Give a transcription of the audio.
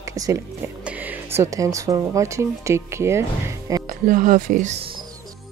कैसे लगते हैं। So thanks for watching, take care and Allah Hafiz.